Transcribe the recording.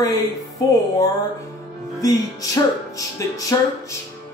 Pray for the church. The church.